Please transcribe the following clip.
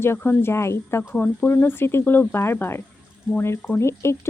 যখন যাই তখন পুরনো স্মৃতিগুলো বারবার মনের কোণে একটু।